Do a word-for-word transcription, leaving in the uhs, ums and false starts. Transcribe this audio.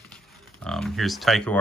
Um, here's Tyco.